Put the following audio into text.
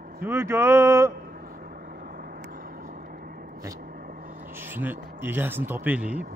Aka. Shuni egasini topaylik.